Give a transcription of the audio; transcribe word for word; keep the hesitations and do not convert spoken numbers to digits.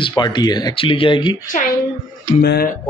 Party है। Actually क्या है कि मैं।